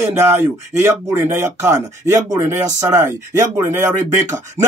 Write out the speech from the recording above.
Endaayo eyaggula enda ya Kaana, eyaggula enda ya Salaayi, eyaggula enda ya Rebeka.